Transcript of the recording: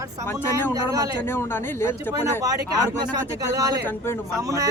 మంచిగానే ఉన్నాడు, మంచిగానే ఉండని లేదు చెప్పలే. బాడీకి ఆత్మశాంతి కలగాలి. చనిపోయిండు.